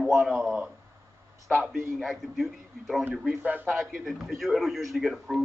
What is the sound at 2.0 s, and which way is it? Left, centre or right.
Speech, centre.